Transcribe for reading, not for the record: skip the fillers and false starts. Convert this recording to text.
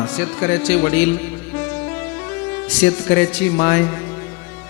शेतकऱ्याचे वडील, शेतकऱ्याची माय.